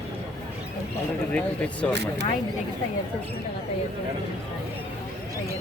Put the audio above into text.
Already రేకులు తెచ్చావు అనమాట. ఇంటి దగ్గర తయారు చేసుకుంటే అలా తయారు చేసుకున్నాను సార్. తయారు.